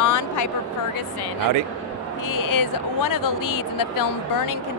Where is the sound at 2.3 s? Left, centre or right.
Left.